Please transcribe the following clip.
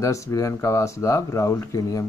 आदर्श विलयन का सुझाव राउल्ट के नियम।